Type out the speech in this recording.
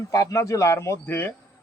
পাবনা জেলার মধ্যে।